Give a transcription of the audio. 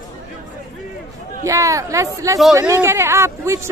Yeah, let me get it up. Which